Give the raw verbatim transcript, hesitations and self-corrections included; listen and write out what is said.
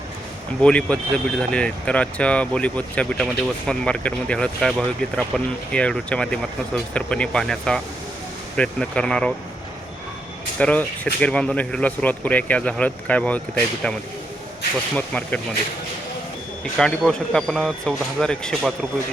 बोली पद्धतीचं बीट झालेले आहे. तर आजच्या बोली पद्धतीच्या बीटामध्ये वसमत मार्केटमध्ये हळद काय भाव विकली, तर आपण या व्हिडिओच्या माध्यमातून सविस्तरपणे पाहण्याचा प्रयत्न करणार आहोत. तर शेतकरी बांधवांनो, व्हिडिओला सुरुवात करूया की आज हळद काय भाव विकत आहे बीटामध्ये वसमत मार्केटमध्ये. ही कांडी पाहू शकता आपण, चौदा हजार एकशे पाच रुपये.